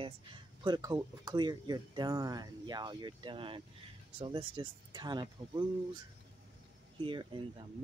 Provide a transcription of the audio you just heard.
Put a coat of clear, you're done, y'all, you're done. So let's just kind of peruse here in the